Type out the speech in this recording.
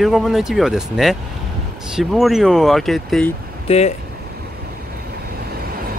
15分の1秒ですね。絞りを開けていって。